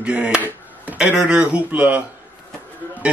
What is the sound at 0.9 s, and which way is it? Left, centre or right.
A man's voice, centre.